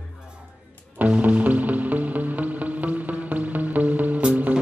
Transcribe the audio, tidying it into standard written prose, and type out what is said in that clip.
(no speech)